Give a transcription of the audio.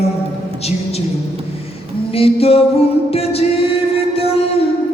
జీవించడం. నీతో ఉంటే జీవితం.